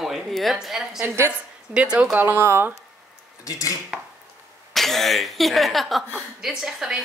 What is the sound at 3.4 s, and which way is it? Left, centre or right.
Speech, left.